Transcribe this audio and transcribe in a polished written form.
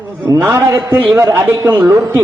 நாடகத்தில் இவர் அடிக்கும் லூட்டி.